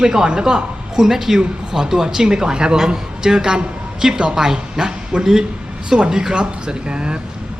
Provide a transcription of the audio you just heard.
ไปก่อนแล้วก็คุณแมทธิวขอตัวชิ่งไปก่อน ครับผม นะเจอกันคลิปต่อไปนะ วันนี้สวัสดีครับ สวัสดีครับ